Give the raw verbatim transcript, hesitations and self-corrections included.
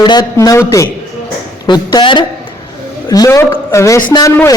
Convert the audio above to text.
आवडत नव्हते. उत्तर, लोक व्यसनांमुळे.